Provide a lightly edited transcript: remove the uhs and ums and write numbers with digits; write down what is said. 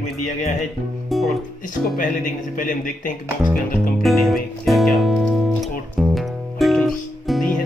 में दिया गया है। और इसको पहले देखने से पहले हम देखते हैं कि बॉक्स के अंदर कंपनी ने हमें क्या क्या और आइटम्स दी हैं।